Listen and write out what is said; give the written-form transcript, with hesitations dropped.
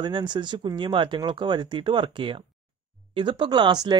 അതിനനുസരിച്ച് കുഞ്ഞു മാറ്റങ്ങളൊക്കെ വരുത്തിയിട്ട് വർക്ക് ചെയ്യാം. ഇതിപ്പോൾ ഗ്ലാസ്.